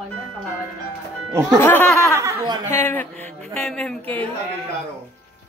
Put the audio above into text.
Kawawa naman ang mata niya. MMK. Klaro.